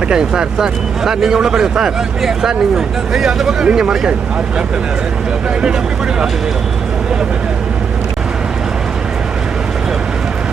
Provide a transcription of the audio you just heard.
மறைக்காதீங்க sir. Sir sir நீங்கள் உள்ள போயிடுங்க சார். சார் நீங்கள் மறைக்காதீங்க.